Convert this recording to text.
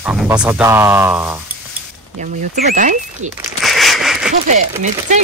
アンバサダー。いや、もう四つ葉大好き。カフェめっちゃ。